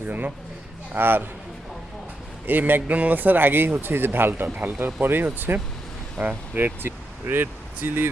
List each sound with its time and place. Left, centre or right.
0.0 s a man's voice: right
2.5 s speech: right
4.4 s speech: right
5.0 s speech: right
6.8 s speech: right